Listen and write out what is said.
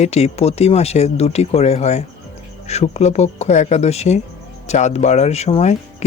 এটি প্রতি মাসে দুটি করে হয়। শুক্লপক্ষ একাদশী চাঁদ বাড়ার সময়।